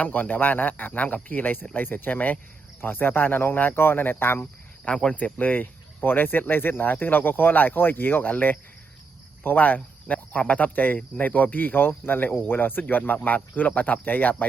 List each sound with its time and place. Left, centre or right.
0.0 s speech: left